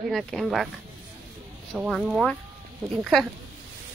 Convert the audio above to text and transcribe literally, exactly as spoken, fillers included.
Dina came back. So one more. Dinka.